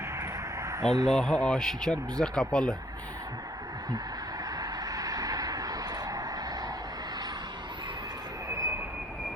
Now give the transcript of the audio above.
Allah'a aşikar, bize kapalı.